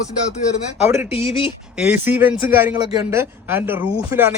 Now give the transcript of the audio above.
അകത്ത് കയറുന്നത്. അവിടെ ഒരു TV, AC വെന്റ്സും കാര്യങ്ങളൊക്കെ ഉണ്ട്. ആൻഡ് റൂഫിലാണെങ്കിൽ.